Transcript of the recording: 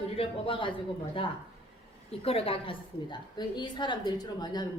둘이를 뽑아가지고 뭐다 이끌어가게 하셨습니다. 이 사람들이 주로 뭐냐면.